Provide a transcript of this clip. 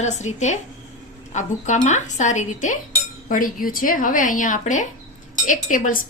સરસ રીતે આ ભૂક્કામાં સારી રીતે ભળી ગયું છે. હવે અહીંયા આપણે 1 ટેબલ